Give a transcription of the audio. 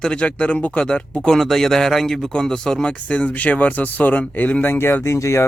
Aktaracaklarım bu kadar. Bu konuda ya da herhangi bir konuda sormak istediğiniz bir şey varsa sorun. Elimden geldiğince yardım.